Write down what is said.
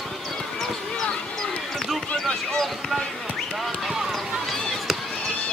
Een doelpunt als je over de lijn is.